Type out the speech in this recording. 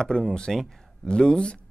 A pronúncia, hein? Lose.